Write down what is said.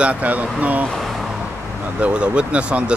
That I don't know. There was a witness on the